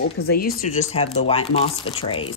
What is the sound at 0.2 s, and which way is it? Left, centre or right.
Speech, left.